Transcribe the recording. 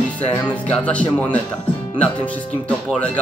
Lisem, zgadza się moneta. Na tym wszystkim to polega.